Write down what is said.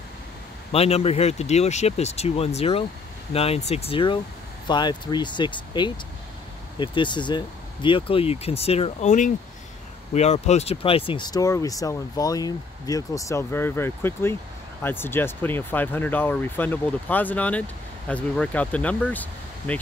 My number here at the dealership is 210-960-5368. If this is a vehicle you consider owning, we are a posted pricing store. We sell in volume. Vehicles sell very, very quickly. I'd suggest putting a $500 refundable deposit on it as we work out the numbers. Make